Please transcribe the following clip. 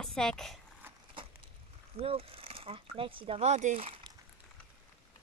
Lasek. Znów leci do wody.